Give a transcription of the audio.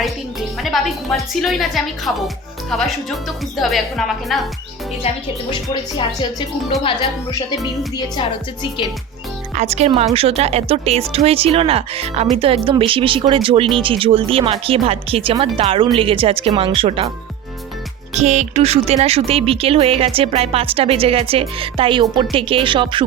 3:30, মানে বাবি ঘুমাচ্ছিলই না যে আমি খাবো, খাবার সুযোগ তো খুঁজতে হবে এখন আমাকে না। এই যে আমি খেতে বসে পড়েছি, আছে হচ্ছে কুমড়ো ভাজা, কুমড়োর সাথে বিনস দিয়েছে, আর হচ্ছে চিকেন। আজকের মাংসটা এত টেস্ট হয়েছিল না, আমি তো একদম বেশি বেশি করে ঝোল নিয়েছি, ঝোল দিয়ে মাখিয়ে ভাত খেয়েছি, আমার দারুণ লেগেছে আজকে মাংসটা। খেয়ে একটু শুতে না শুতেই বিকেল হয়ে গেছে, প্রায় 5টা বেজে গেছে। তাই ওপর থেকে সব।